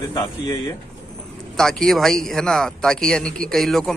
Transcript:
ताकि है ये, ताकि भाई है ना, ताकि यानी कि कई लोगों को।